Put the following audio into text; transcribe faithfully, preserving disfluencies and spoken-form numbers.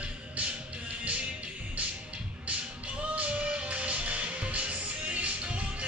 Baby. Oh, the city.